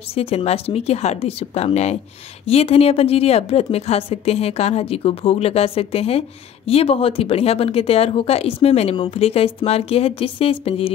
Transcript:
से जन्माष्टमी की हार्दिक शुभकामनाएं। ये धनिया पंजीरी आप व्रत में खा सकते हैं, कान्हा जी को भोग लगा सकते हैं। ये बहुत ही बढ़िया बनके तैयार होगा। इसमें मैंने मूंगफली का इस्तेमाल किया है, जिससे इस पंजीरी।